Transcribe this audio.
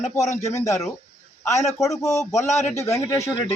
అన్నపురం జమీందారు. ఆయన కొడుకు బొల్లారెడ్డి వెంకటేశ్వర రెడ్డి.